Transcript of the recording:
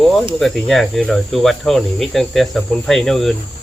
ย มันก็สิยากอยู่ดอก อยู่วัดเฮานี่มีตั้งแต่สมุนไพรแนวอื่น